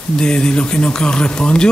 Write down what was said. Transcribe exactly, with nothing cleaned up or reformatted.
de, de lo que nos correspondió.